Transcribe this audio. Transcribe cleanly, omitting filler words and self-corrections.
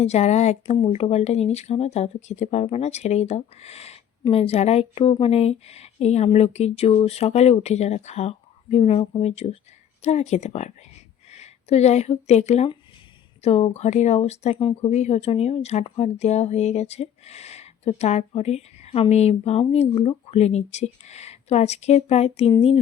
যারা একদম উল্টোপাল্টা জিনিস খাও না তারা তো খেতে পারবে না, ছেড়েই দাও। মানে যারা একটু মানে এই আমলকির জুস সকালে উঠে যারা খাও বিভিন্ন রকমের জুস, তারা খেতে পারবে। তো যাই হোক দেখলাম, তো ঘরের অবস্থা এখন খুবই শোচনীয়, ঝাঁট ফাট দেওয়া হয়ে গেছে। তো তারপরে আমি এই বাউনিগুলো খুলে নিচ্ছি। তো আজকে প্রায় 3 দিন।